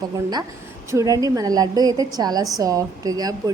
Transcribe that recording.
తప్పకుండా చూడండి. మన లడ్డు అయితే చాలా సాఫ్ట్గా.